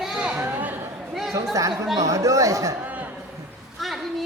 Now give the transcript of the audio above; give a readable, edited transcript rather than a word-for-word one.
สงสารคุณหมอด้วย ทีนี้